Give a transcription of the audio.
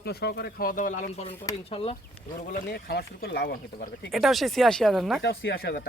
সহকারে খাওয়া দাওয়া লালন পালন করে ইনশাল্লাহ গরুগুলো নিয়ে খাওয়া শুরু করে লাভবান হতে পারবে। ঠিক আছে, এটাও সেই 86,000 না? এটাও 86,000 টাকা।